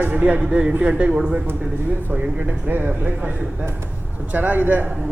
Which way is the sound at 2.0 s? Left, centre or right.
Right.